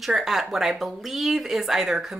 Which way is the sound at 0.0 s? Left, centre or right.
Centre.